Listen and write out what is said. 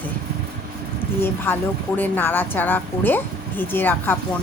দিয়ে ভালো করে নাড়াচাড়া করে ভেজে রাখা।